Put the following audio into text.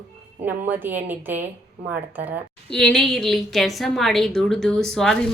ನೆಮ್ಮದಿಯ ನಿದ್ದೆ ಮಾಡ್ತಾರೆ. ಏನೇ ಇರಲಿ, ಕೆಲಸ ಮಾಡಿ ದುಡಿದು.